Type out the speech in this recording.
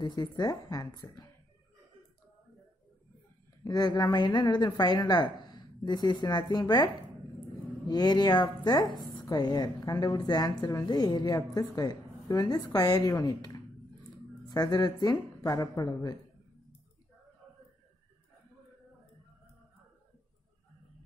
This is the answer. இதுக்கு நம்ம என்ன எழுதணும் ஃபைனலாக? This is nothing but area of the square. கண்டுபிடிச்ச ஆன்சர் வந்து area of the square. இது வந்து ஸ்கொயர் யூனிட், சதுரத்தின் பரப்பளவு.